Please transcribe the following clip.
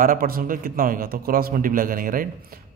12% का कितना होएगा, तो क्रॉस मल्टीप्लाई करेंगे, राइट।